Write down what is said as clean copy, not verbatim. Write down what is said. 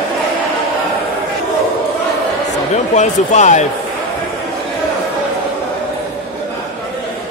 7 points to 5.